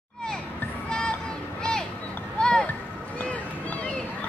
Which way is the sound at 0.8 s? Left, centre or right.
Centre.